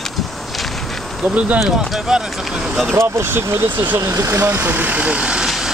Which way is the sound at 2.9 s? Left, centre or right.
Right.